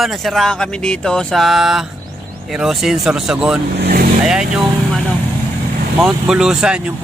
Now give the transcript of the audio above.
Nasiraan kami dito sa Irosin, Sorsogon. Ayan yung ano, Mount Bulusan, yung